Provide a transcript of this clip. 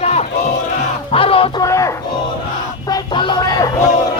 আরো জোরে। চলো রে।